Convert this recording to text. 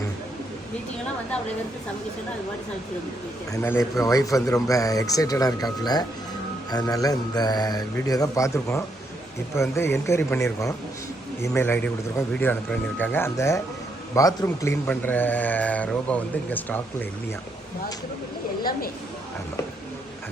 மீட்டிங்கெல்லாம் வந்து அவ்வளோ பேருக்கு சமைக்க சொன்னால் அது மாதிரி சமைச்சு வந்து போயிட்டு. அதனால் இப்போ ஒய்ஃப் வந்து ரொம்ப எக்ஸைட்டடாக இருக்காப்புல. அதனால் இந்த வீடியோ தான் பார்த்துருக்கோம். இப்போ வந்து என்கொயரி பண்ணியிருக்கோம். இமெயில் ஐடி கொடுத்துருக்கோம். வீடியோ அனுப்புகிறேன்னு இருக்காங்க. அந்த பாத்ரூம் க்ளீன் பண்ணுற ரோபோ வந்து இங்கே ஸ்டாக்கில் இல்லையா? பாத்ரூம் இல்லை, எல்லாமே. ஆமாம்.